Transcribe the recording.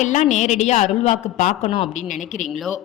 எல்லாம் நேரடியாக அருள்வாக்கு பார்க்கணும் அப்படின்னு நினைக்கிறீங்களோ